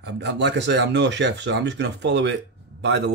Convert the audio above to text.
Like I say, I'm no chef, so I'm just going to follow it by the